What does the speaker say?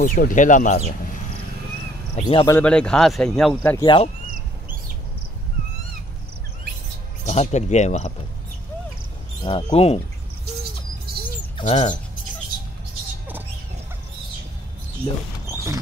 उसको ढेला मार रहे हैं। यहाँ बड़े बड़े घास है, यहाँ उतर के आओ। कहाँ तक गए वहाँ पर? हाँ कू हाँ। लो।